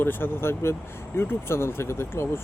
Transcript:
সাথে থাকবেন। YouTube channel থেকে দেখলে অবশ্যই।